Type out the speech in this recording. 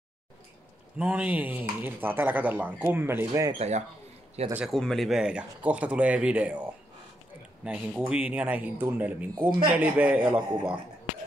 No niin, iltaa. Täällä katsellaan Kummeli V:tä ja sieltä se Kummeli V ja kohta tulee video. Näihin kuviin ja näihin tunnelmiin. Kummeli V-elokuva.